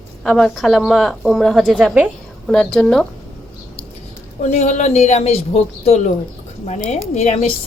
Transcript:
আমার খালাম্মা উমরা হজে যাবে, ওনার জন্য। উনি হলো নিরামিষ ভক্ত লোক, মানে নিরামিষ।